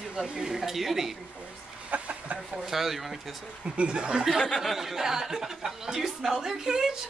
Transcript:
Like, Cutie. 3/4 or 4. Tyler, you want to kiss it? No. Do you smell their cage?